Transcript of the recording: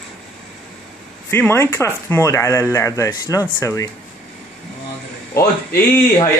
في Minecraft mode على اللعبة، شلون تسوي؟ ما أدري. اوه اي هاي.